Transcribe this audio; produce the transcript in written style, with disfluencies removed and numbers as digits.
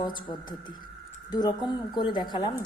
সহজ পদ্ধতি, দুরকম করে দেখালাম।